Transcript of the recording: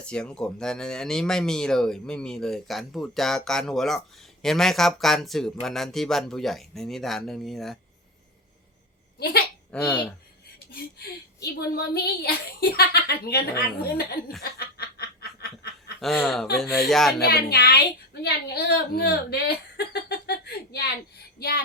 เสียงข่มแต่อันนี้ไม่มีเลยไม่มีเลย การพูดจาการหัวเราะเห็นไหมครับ การสืบวันนั้นที่บ้านผู้ใหญ่ในนิทานเรื่องนี้นะ เนี่ย เออ อีบุญบ่มีย่านขนาดมื้อนั้น เออ เป็นระยาน มันย่าน นะบัดนี้ หงายมันย่านเงือบเงือบเด้ ย่านย่าน